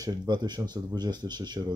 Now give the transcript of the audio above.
2023 rok.